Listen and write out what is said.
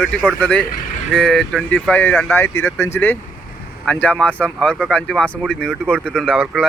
നീട്ടിക്കൊടുത്തത് 25 2025 അഞ്ചാം മാസം അവർക്കൊക്കെ 5 മാസം കൂടി നീട്ടി കൊടുത്തിട്ടുണ്ട്. അവർക്കുള്ള.